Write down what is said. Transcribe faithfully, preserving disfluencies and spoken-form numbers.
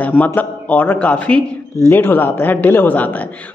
है, मतलब ऑर्डर काफ़ी लेट हो जाता है, डिले हो जाता है।